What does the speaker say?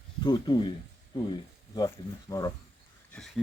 Туї, західний смарагд. Чи східний.